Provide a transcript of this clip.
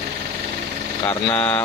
Karena